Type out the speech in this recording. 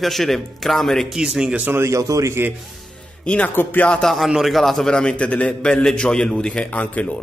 Piacere. Kramer e Kiesling sono degli autori che in accoppiata hanno regalato veramente delle belle gioie ludiche anche loro.